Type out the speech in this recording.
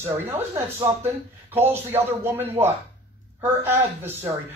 Now, isn't that something? Calls the other woman what? Her adversary.